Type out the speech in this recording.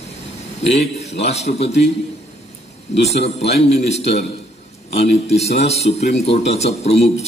एक राष्ट्रपती, दुसरं प्राईम मिनिस्टर आणि तिसरा सुप्रीम कोर्टाचा प्रमुख.